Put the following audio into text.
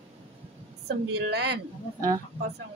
9 0.